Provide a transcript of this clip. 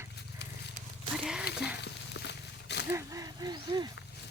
มาเด้อจ้ะ มามามามา